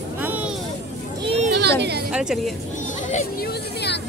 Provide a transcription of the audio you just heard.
अरे चलिए।